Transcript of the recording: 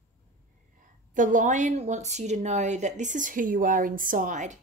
The lion wants you to know that this is who you are inside.